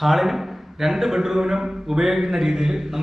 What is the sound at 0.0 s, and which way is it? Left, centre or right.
A man's voice, centre.